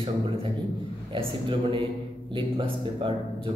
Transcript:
বলে থাকি। অ্যাসিড দ্রবণে লিটমাস পেপার যোগ।